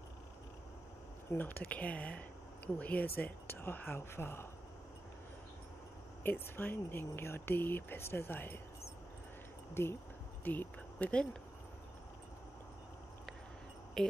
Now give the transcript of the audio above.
Not a care who hears it or how far. It's finding your deepest desires, deep, deep within.